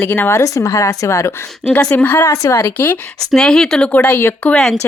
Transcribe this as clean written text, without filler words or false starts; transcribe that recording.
కలిగిన వారు సింహరాశి వారు. ఇంకా సింహరాశి వారికి స్నేహితులు కూడా ఎక్కువే అని.